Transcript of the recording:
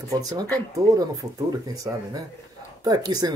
Pode ser uma cantora no futuro, quem sabe, né? Tá aqui sendo.